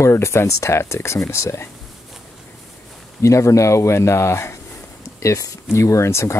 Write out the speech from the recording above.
Corner defense tactics, I'm going to say. You never know when, if you were in some kind